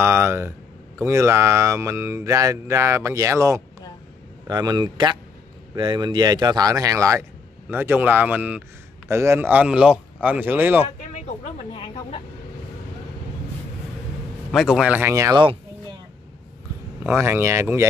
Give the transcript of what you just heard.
Cũng như là mình ra bản vẽ luôn. Rồi mình cắt rồi mình về cho thợ nó hàng lại. Nói chung là mình tự in mình luôn, mình xử lý luôn. Cái mấy cục đó mình hàng không đó. Mấy cục này là hàng nhà luôn. Hàng nhà. Nó hàng nhà cũng vậy.